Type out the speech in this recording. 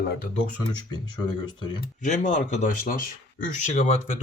93.000, şöyle göstereyim. RAM'i arkadaşlar 3 GB ve